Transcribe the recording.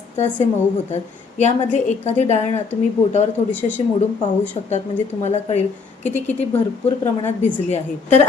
असे मऊ होतात. यामधली एखादी डाळ ना तुम्ही बोटावर थोडीशी अशी मोडून पाहू शकतात, म्हणजे तुम्हाला कळेल की ती किती भरपूर प्रमाणात भिजली आहे. तर.